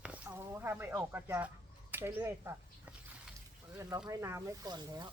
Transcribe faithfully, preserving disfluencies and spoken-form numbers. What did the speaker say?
เอาถ้าไม่ออกก็จะใช้เลื่อยตัด เออเราให้น้ำไว้ก่อนแล้ว